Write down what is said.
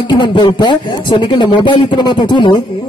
ಬಂತ ಸೊ ನಿಖಿಲ ಮೊಬೈಲ್ ಇತ್ತು ಮಾತ್ರ ತೂಲು.